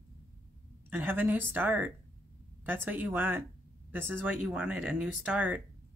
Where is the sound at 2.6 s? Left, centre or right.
Centre.